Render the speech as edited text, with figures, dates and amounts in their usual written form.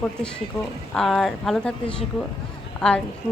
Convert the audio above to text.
করতে শেখো আর ভালো থাকতে শেখো। আর।